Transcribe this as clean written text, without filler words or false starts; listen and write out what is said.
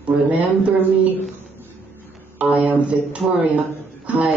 Remember me? I am Victoria. Hi.